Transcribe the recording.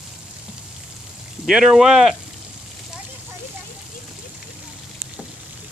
Get her wet.